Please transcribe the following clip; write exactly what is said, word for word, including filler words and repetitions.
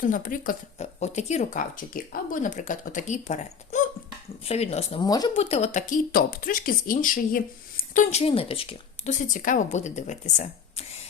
Наприклад, отакі рукавчики, або, наприклад, отакий перед. Ну, все відносно. Може бути отакий топ, трошки з іншої, тоншої ниточки. Досить цікаво буде дивитися.